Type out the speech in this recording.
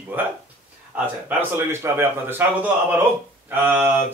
হ্যাঁ, আচ্ছা, প্যারাসল ইংলিশ ক্লাবে আপনাদের স্বাগত আবারও।